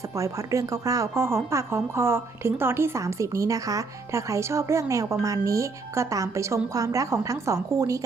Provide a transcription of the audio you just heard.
Spoil พล็อตเรื่องคร่าวๆ พอหอมปากหอมคอถึงตอนที่ 30 นี้นะคะ ถ้าใครชอบเรื่องแนวประมาณนี้ ก็ตามไปชมความรักของทั้งสองคู่นี้